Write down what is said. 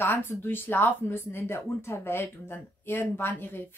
Ganze durchlaufen müssen in der Unterwelt und dann irgendwann ihre